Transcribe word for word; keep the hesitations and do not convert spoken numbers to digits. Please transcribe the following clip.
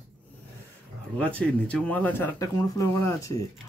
আরো আছে, নিচেও মাল আছে, আর একটা কুমড়ো ফুলের বড়া আছে।